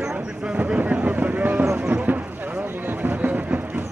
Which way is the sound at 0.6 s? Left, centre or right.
Right.